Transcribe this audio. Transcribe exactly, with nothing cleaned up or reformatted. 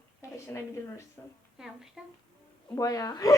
Taşınabilir orası. Ne yapmışlar? Boya.